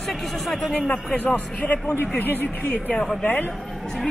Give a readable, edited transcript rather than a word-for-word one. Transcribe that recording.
Ceux qui se sont étonnés de ma présence, j'ai répondu que Jésus-Christ était un rebelle. C'est lui.